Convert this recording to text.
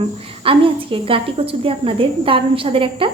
আমি আজকে গাটি কচু দিয়ে আপনাদের দারুণ স্বাদের একটা